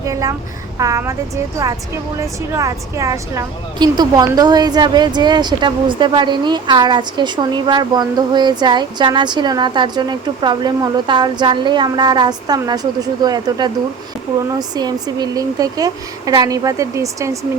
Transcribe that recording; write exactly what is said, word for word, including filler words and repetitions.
গেলাম। আমাদের যেহেতু আজকে বলেছিল, আজকে আসলাম, কিন্তু বন্ধ হয়ে যাবে যে সেটা বুঝতে পারিনি। আর আজকে শনিবার বন্ধ হয়ে যায় জানা ছিল না, তার জন্য একটু প্রবলেম হলো। তার জানলেই আমরা আর আসতাম না শুধু শুধু এতটা দূর। পুরনো সিএমসি বিল্ডিং থেকে রানীবাঁধের ডিস্টেন্স।